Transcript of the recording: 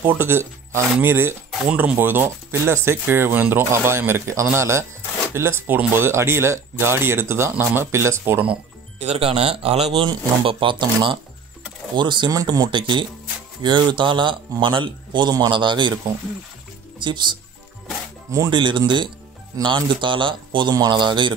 போட்டுக்கு அதன் மீது ஊன்றும் பொழுதும் பில்லர்ஸே கீழே விழுந்துடும் அபாயம் இருக்குது. அதனால் பில்லர்ஸ் போடும்போது அடியில் ஜாடி எடுத்து தான் நாம் பில்லர்ஸ் போடணும். இதற்கான அளவுன்னு நம்ம பார்த்தோம்னா ஒரு சிமெண்ட் மூட்டைக்கு 7 தாளா மணல் போதுமானதாக இருக்கும். சிப்ஸ் 3 4 தாளா போதுமானதாக இருக்கும்.